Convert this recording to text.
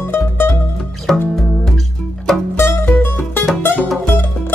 (no speech)